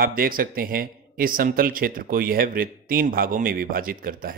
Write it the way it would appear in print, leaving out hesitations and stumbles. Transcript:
आप देख सकते हैं इस समतल क्षेत्र को यह वृत्त तीन भागों में विभाजित करता है।